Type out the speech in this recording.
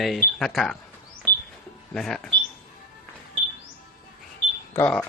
หน้ากาก นะฮะ ก็